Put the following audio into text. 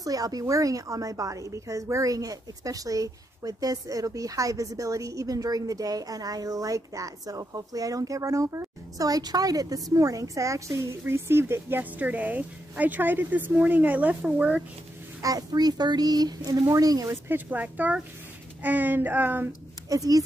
I'll be wearing it on my body because wearing it, especially with this, it'll be high visibility even during the day, and I like that. So hopefully I don't get run over. So I tried it this morning because I actually received it yesterday. I tried it this morning. I left for work at 3:30 in the morning. It was pitch black dark, and it's easy.